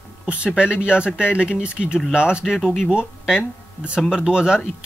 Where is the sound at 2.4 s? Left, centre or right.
Centre.